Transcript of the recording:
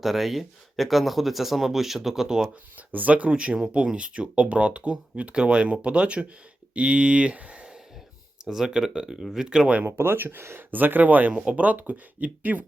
Батареї, яка знаходиться саме ближче до котла, закручуємо повністю обратку, відкриваємо подачу і відкриваємо подачу, закриваємо обратку і пів.